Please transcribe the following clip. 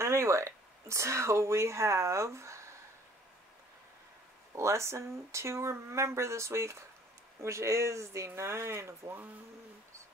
Anyway, so we have lesson to remember this week, which is the Nine of Wands.